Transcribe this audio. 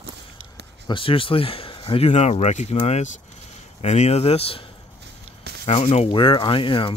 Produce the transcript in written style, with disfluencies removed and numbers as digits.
But seriously, I do not recognize any of this. I don't know where I am.